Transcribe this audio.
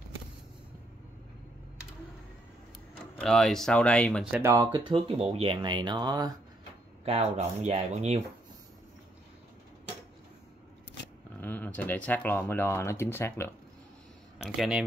Rồi sau đây mình sẽ đo kích thước cái bộ dàn này nó cao rộng dài bao nhiêu. Mình sẽ để sát loa mới đo nó chính xác được. Cho anh em.